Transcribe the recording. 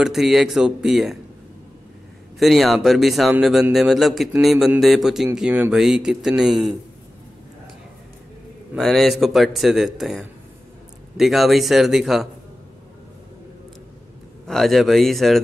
और 3x OP है। फिर यहाँ पर भी सामने बंदे, मतलब कितने ही बंदे पोचिंकी में भाई, कितने ही। मैंने इसको पट से देते हैं, दिखा भाई सर दिखा, आजा भाई सर।